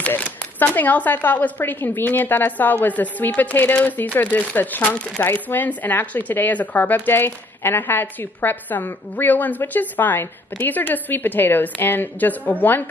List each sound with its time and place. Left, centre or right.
0.6 s speech: left
5.2 s speech: left